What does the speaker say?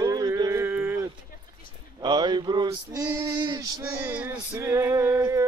Ай, брусничный свет.